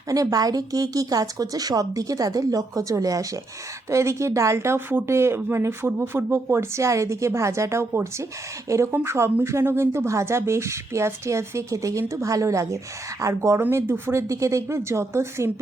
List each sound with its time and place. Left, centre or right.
0.1 s a woman's voice: right
13.6 s speech: right